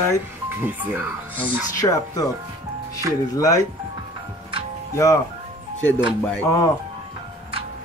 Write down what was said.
He said. And we strapped up. Shit is light. Yeah. Shit don't bite.